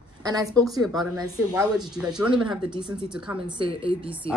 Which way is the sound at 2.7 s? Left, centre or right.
Centre.